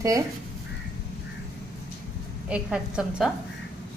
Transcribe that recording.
इथे एक हात चमचा.